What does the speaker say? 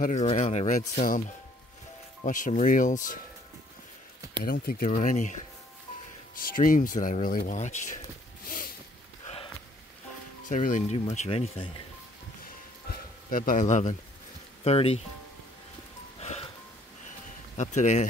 Putted around, I read some, watched some reels. I don't think there were any streams that I really watched. So I really didn't do much of anything. Bed by 11:30. Up today.